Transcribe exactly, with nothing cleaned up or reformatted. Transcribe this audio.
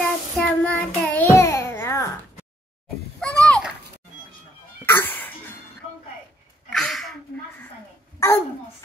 まで言うの。